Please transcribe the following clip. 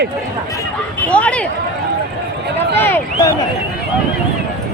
போடு.